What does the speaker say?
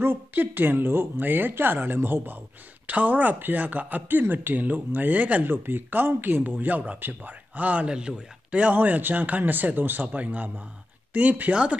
တို့ပြစ်တင်လို့ငရဲကြတာလည်းမဟုတ်ပါဘူး။ထာဝရဘုရားကအပြစ်မတင်လို့ငရဲကလွတ်ပြီးကောင်းကင်ဘုံရောက်တာဖြစ်ပါတယ်။ဟာလေလုယာ။တရားဟောရာကျမ်းခန်း23စာပိုဒ်5မှာသင်ဘုရားသ